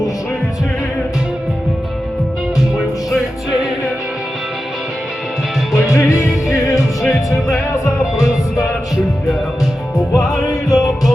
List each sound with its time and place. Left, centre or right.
3.1 s music: centre
5.7 s music: left
9.9 s music: left